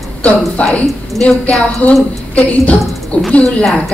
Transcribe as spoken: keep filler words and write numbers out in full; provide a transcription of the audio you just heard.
Cần phải nêu cao hơn cái ý thức cũng như là.